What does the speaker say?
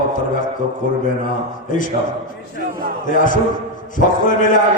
ব্যক্ত করবে না ইনশাআল্লাহ। তাই আসুন সকলে মিলে।